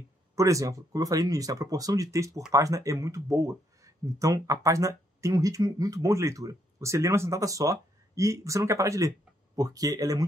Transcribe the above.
Por exemplo, como eu falei no início, a proporção de texto por página é muito boa. Então a página tem um ritmo muito bom de leitura. Você lê numa sentada só e você não quer parar de ler, porque ela é muito